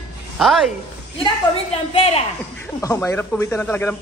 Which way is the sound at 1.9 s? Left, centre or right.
Centre.